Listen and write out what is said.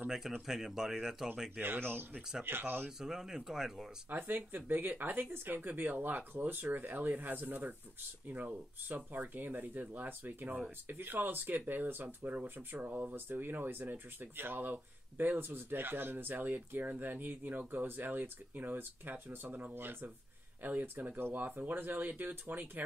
For making an opinion, buddy. That's all big deal. We don't accept apologies, so we don't need them. Go ahead, Louis. I think this game could be a lot closer if Elliott has another, subpar game that he did last week. You know, if you follow Skip Bayless on Twitter, which I'm sure all of us do, you know he's an interesting follow. Bayless was decked out in his Elliott gear, and then he, goes Elliott's, his caption or something on the lines of Elliott's going to go off. And what does Elliott do? 20 carries.